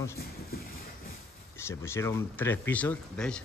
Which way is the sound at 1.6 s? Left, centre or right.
Centre.